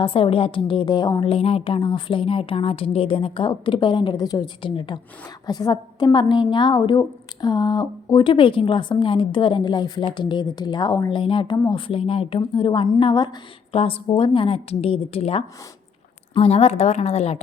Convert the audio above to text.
Class എവിടെയാണ് attend ചെയ്തത്, ഓൺലൈനായിട്ടാണോ ഓഫ്ലൈനായിട്ടാണോ attend ചെയ്തതെന്നൊക്കെ ഒത്തിരി പേര് എന്റെ അടുത്ത് ചോദിച്ചിട്ടുണ്ട് കേട്ടോ. പക്ഷേ സത്യം പറഞ്ഞു കഴിഞ്ഞാൽ ഒരു ബേക്കിംഗ് ക്ലാസ്സും ഞാൻ ഇതുവരെ എന്റെ ലൈഫിൽ അറ്റൻഡ് ചെയ്തിട്ടില്ല. ഓൺലൈനായിട്ടും ഓഫ്ലൈനായിട്ടും ഒരു 1 അവർ ക്ലാസ് പോലും ഞാൻ അറ്റൻഡ് ചെയ്തിട്ടില്ല. ഞാൻ വെറുതെ പറയണതല്ല കേട്ടോ.